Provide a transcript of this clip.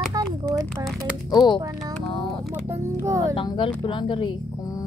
Akan good para sa Oh, pa na mo matanggal. Matanggal po lang diri kung.